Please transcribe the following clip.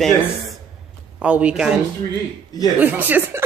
Things all weekend. It's almost 3D. Yeah. Which is.